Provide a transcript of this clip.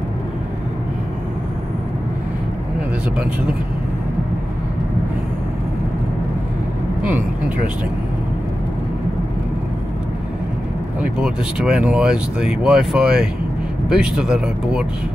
Yeah, there's a bunch of them. Interesting. I only bought this to analyse the Wi-Fi booster that I bought.